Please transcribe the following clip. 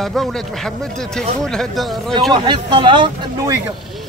ولاد محمد تيقول هذا الرجل واحد طلعه النويقه.